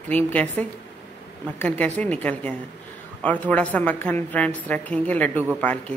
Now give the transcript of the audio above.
Cream कैसे, मक्खन कैसे निकल गया है। और थोड़ा सा मक्खन फ्रेंड्स रखेंगे लड्डू गोपाल के।